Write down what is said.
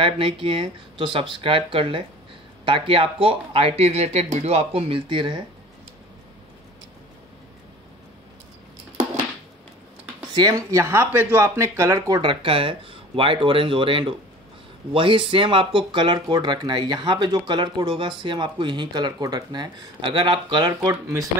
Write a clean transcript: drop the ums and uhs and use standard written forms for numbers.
Subscribe नहीं किए हैं तो सब्सक्राइब कर ले ताकि आपको IT related video आपको मिलती रहे। सेम यहाँ पे जो आपने कलर कोड रखा है white orange orange, वही सेम आपको कलर कोड रखना है। यहाँ पे जो कलर कोड होगा सेम आपको यही कलर कोड रखना है। अगर आप colour code mismatch